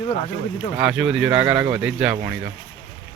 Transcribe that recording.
હા, શું બધું જો રાગા રાગા વધી જ જાય પાણી તો.